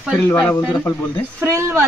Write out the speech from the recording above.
Frill वाला बोलते, रफल बोलते हैं। फ्रिल।